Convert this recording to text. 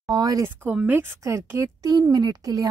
और इसको मिक्स करके 3 मिनट के लिए।